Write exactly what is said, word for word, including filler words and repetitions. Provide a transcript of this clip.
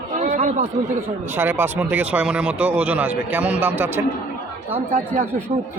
সাড়ে পাঁচ মণ থেকে ছয় মণ। সাড়ে পাঁচ মন থেকে ছয় মনের মতো ওজন আসবে। কেমন দাম চাচ্ছেন? দাম চাচ্ছি একশো সত্তর।